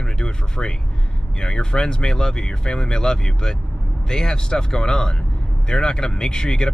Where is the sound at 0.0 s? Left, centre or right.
Centre.